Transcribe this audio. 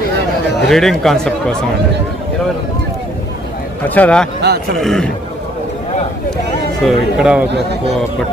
Breeding concept కోసం అండి. వచ్చాదా? So ఇక్కడ ఒక.